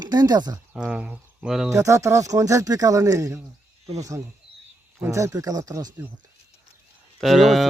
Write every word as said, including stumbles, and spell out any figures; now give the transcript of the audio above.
नाही त्याचा. हां, बरोबर. त्याचा त्रास कोणत्याच पिकाला नाही, तुला सांगू, कोणत्याच पिकाला त्रास नाही होत. तर.